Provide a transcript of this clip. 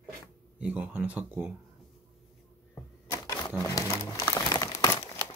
이거 하나 샀고, 다음으로.